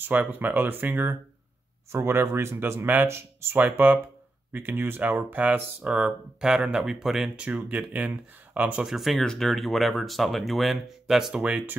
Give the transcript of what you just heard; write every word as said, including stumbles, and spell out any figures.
Swipe with my other finger. For whatever reason doesn't match, swipe up. We can use our pass or our pattern that we put in to get in. Um, so if your finger's dirty, whatever, it's not letting you in, that's the way to